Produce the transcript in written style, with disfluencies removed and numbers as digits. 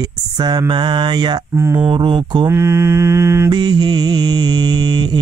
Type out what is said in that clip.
Sama ya'murukum bihi.